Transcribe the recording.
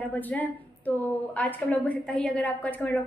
बज रहे हैं। तो आज का ब्लॉग बस इतना ही। अगर आपको आज का मेरा